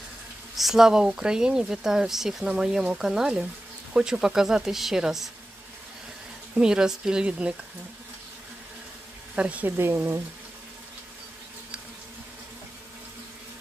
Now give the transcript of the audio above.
Слава Україні! Вітаю всіх на моєму каналі. Хочу показати ще раз мій розплідник орхідейний.